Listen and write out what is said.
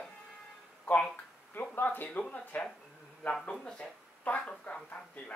Còn lúc đó thì lúc nó sẽ làm đúng, nó sẽ toát ra cái âm thanh kỳ lạ.